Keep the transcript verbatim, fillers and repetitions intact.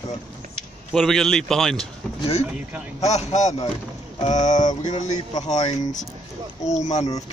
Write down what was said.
What are we going to leave behind? You? Are you cutting? Ha ha, no. Uh, we're going to leave behind all manner of